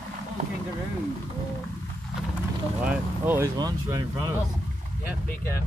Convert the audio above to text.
Oh, kangaroo. Right. Oh, there's one straight in front of us. Yeah, be careful.